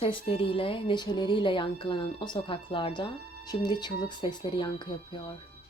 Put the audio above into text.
Sesleriyle, neşeleriyle yankılanan o sokaklarda şimdi çığlık sesleri yankı yapıyor.